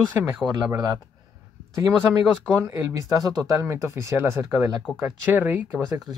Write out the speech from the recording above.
Luce mejor, la verdad. Seguimos, amigos, con el vistazo totalmente oficial acerca de la Coca Cherry, que va a ser exclusiva.